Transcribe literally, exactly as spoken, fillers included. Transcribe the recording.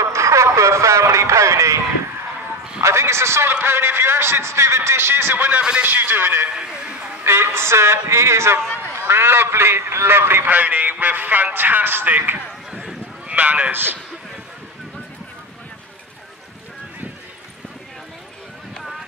A proper family pony. I think it's the sort of pony, if you asked it to do the dishes, it wouldn't have an issue doing it. It's, uh, it is a lovely, lovely pony with fantastic manners.